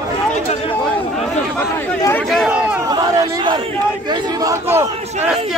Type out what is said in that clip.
हमारे लीडर केजरीवाल को अरेस्ट किया।